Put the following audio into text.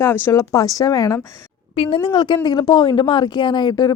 ആവശ്യമുള്ള പശ വേണം. പിന്നെ നിങ്ങൾക്ക് എന്തെങ്കിലും പോയിന്റ് മാർക്ക് ചെയ്യാനായിട്ടൊരു